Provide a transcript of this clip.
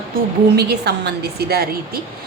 ಮತ್ತು ಭೂಮಿಗೆ ಸಂಬಂಧಿಸಿದ ರೀತಿ.